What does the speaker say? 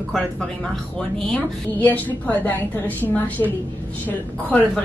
כל הדברים האחרונים. יש לי פה עדיין את הרשימה שלי של כל הדברים.